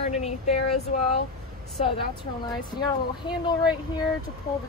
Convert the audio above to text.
Underneath there as well. So that's real nice. You got a little handle right here to pull the